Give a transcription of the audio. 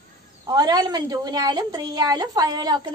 ഓരോ എലമെന്റ് 2 ആയാലും 3 ആയാലും 5 ആയാലും ഒക്കെ.